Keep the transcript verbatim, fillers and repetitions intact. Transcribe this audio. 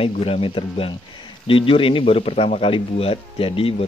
Gurame terbang. Jujur ini baru pertama kali buat, jadi buat